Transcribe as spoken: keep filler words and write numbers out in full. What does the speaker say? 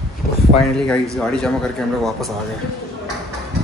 Finally guys गाड़ी जमा करके हम लोग वापस आ गए।